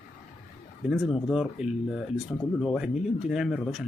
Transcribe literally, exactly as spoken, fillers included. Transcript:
بننزل بمقدار ال- ال stone كله اللي هو واحد مللي، ونبتدي نعمل reduction.